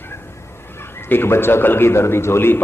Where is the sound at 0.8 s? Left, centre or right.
Left.